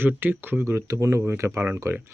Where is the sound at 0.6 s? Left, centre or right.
Right.